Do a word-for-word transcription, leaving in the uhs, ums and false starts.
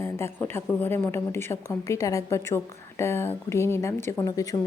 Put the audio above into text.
দেখো ঠাকুর ঘরে মোটামুটি সব কমপ্লিট। আর একবার চোখটা ঘুরিয়ে নিলাম যে কোনো কিছু।